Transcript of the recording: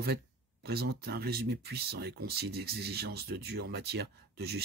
Prophète présente un résumé puissant et concis des exigences de Dieu en matière de justice.